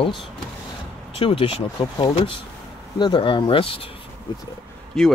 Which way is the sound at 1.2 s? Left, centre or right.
Left.